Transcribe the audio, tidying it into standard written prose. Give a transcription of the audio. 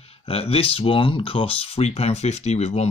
This one costs £3.50 with 1